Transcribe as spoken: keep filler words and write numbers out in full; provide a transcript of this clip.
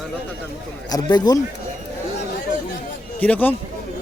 আর বেগুন কিরকম?